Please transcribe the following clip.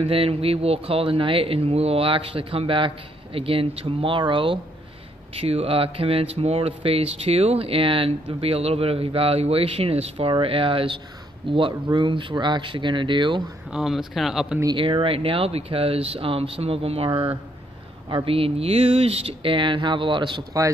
And then we will call the night, and we will actually come back again tomorrow to commence more with phase 2, and there'll be a little bit of evaluation as far as what rooms we're actually going to do. It's kind of up in the air right now because some of them are being used and have a lot of supplies.